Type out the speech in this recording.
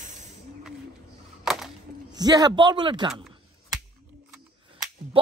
ये है ball bullet gun.